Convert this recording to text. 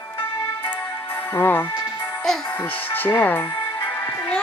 O, iście.